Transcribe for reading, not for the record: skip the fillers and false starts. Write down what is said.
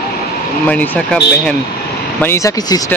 मनीषा का बहन, मनीषा की सिस्टर।